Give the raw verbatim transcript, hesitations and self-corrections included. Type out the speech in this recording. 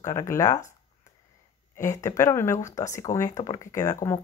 Glass. Este, pero a mí me gusta así con esto porque queda como